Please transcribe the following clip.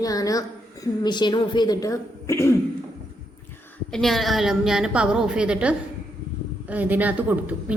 ഞാൻ machine of ചെയ്തിട്ട് ഞാൻ പവർ ഓഫ് ചെയ്തിട്ട് ഇതിനകത്ത് കൊടുത്തു.